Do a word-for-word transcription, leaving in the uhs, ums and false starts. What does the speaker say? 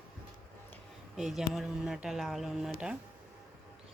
এই যে আমার ওড়নাটা, লাল ওড়নাটা।